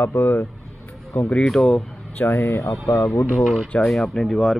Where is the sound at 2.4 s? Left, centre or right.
Left.